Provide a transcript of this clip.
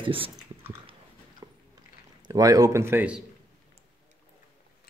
Why open face?